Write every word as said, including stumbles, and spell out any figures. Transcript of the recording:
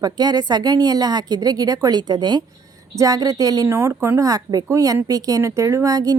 ಆದರೆ ಸಗಣಿ ಎಲ್ಲ ಹಾಕಿದರೆ ಗಿಡ ಕೊಳಿತದೆ. ಜಾಗ್ರತೆಯಲ್ಲಿ ನೋಡಿಕೊಂಡು ಹಾಕಬೇಕು. ಎನ್ ಪಿ ಕೆಯನ್ನು ತೆಳುವಾಗಿ.